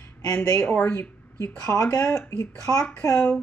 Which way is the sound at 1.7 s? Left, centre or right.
Left.